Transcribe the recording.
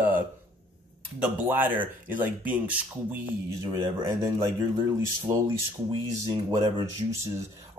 The bladder is like being squeezed or whatever, and then like you're literally slowly squeezing whatever juices